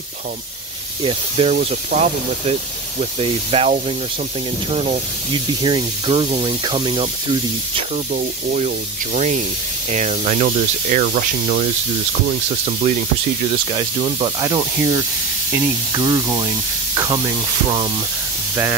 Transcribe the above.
Pump, if there was a problem with it, with a valving or something internal, you'd be hearing gurgling coming up through the turbo oil drain. And I know there's air rushing noise through this cooling system bleeding procedure this guy's doing, but I don't hear any gurgling coming from that.